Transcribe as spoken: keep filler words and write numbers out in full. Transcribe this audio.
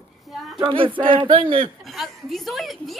Ja. Ins Gefängnis! Wieso? Wie?